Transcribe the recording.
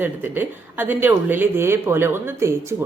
എടുത്തിട്ട് അതിന്റെ ഉള്ളിൽ ഇതേപോലെ ഒന്ന് തേച്ച്.